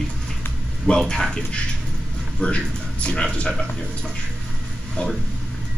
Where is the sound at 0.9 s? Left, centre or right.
Centre.